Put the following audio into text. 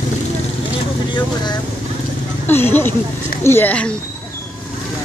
Ini Bu video Bu saya, Bu. Iya.